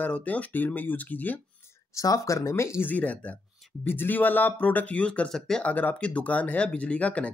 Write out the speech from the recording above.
होते हैं, स्टील में यूज कीजिए, साफ करने में ईजी रहता है। बिजली वाला आप प्रोडक्ट यूज कर सकते हैं अगर आपकी दुकान है, बिजली का कनेक्शन।